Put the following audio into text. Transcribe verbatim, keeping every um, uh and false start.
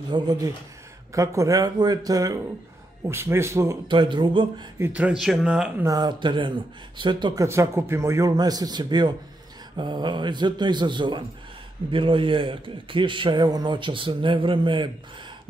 Dogodi, kako reagujete u smislu, to je drugo, i treće na, na terenu. Sve to kad sakupimo, jul mesec je bio a, izuzetno izazovan. Bilo je kiša, evo noćas nevreme,